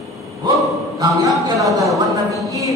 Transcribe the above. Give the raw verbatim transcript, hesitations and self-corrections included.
वो कामयाब कहलाता है। वन।